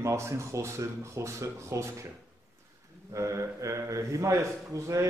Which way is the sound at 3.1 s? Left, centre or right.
Right.